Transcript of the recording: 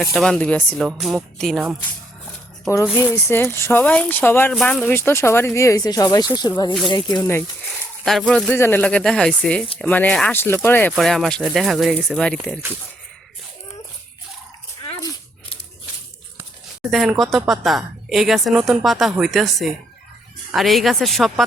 একটা বান্ধবী আছিল, মুক্তি নাম, ওরও বিয়ে হয়েছে। সবাই সবার বান্ধবী তো সবারই বিয়ে হয়েছে, সবাই শ্বশুর বাড়ির জায়গায় কেউ নাই। তারপর দুইজনের লগে দেখা হয়েছে, মানে আসলো পরে পরে আমার সাথে দেখা করে গেছে বাড়িতে আর কি। দেখেন কত পাতা, এই গাছে নতুন পাতা হইতেছে, আর এই গাছের সব পাতা।